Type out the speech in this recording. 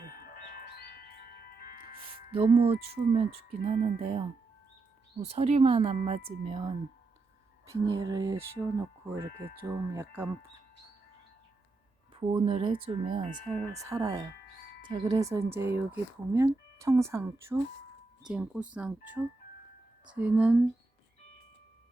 너무 추우면 죽긴 하는데요. 뭐 서리만 안 맞으면 비닐을 씌워놓고 이렇게 좀 약간 보온을 해주면 살아요. 자, 그래서 이제 여기 보면 청상추, 이제 꽃상추, 쟤는.